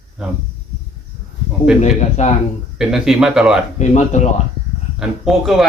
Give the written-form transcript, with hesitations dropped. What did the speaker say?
ครับ คุ้มเลยก็สร้าง เป็นจังซี่มาตลอด เป็นมาตลอด อันปู่คือว่า